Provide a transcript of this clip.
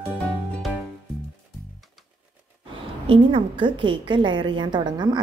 ഇനി നമുക്ക് cake layer ചെയ്യാൻ തുടങ്ങാം.